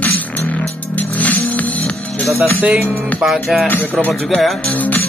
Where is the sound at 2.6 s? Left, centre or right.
Right.